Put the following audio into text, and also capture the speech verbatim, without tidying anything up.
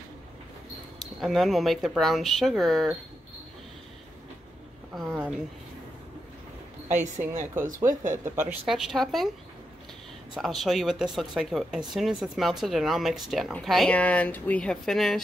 And then we'll make the brown sugar um, icing that goes with it, the butterscotch topping. So I'll show you what this looks like as soon as it's melted and all mixed in, okay? And we have finished.